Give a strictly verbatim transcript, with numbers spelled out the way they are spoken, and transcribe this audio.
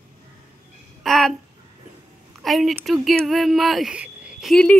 Um, I need to give him a healing.